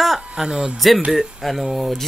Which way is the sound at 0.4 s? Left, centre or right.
Centre.